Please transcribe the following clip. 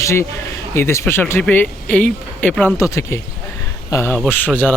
Eid special ট্রিপে এ প্রান্ত থেকে অবশ্য যারা।